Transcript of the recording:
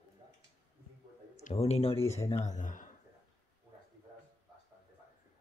Uni no dice nada.